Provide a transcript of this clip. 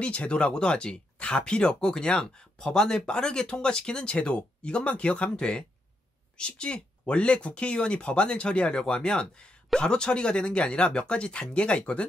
제도라고도 하지. 다 필요 없고 그냥 법안을 빠르게 통과시키는 제도, 이것만 기억하면 돼. 쉽지? 원래 국회의원이 법안을 처리하려고 하면 바로 처리가 되는 게 아니라 몇 가지 단계가 있거든?